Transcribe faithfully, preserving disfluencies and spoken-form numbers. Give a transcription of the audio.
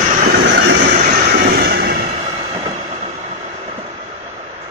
(no speech)